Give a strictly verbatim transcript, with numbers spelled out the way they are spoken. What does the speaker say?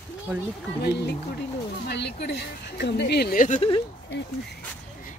വള്ളിക്കുടിലോ? വള്ളിക്കുടി. കമ്പിയല്ലേ അത്?